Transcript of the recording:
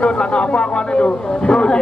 Celana apa aku ada tuh?